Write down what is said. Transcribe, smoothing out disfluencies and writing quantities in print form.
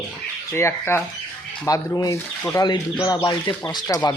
এই একটা বাথরুম, এই টোটাল এই দুতলা বাড়িতে 5টা বাথরুম।